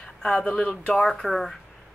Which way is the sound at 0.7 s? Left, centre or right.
Centre.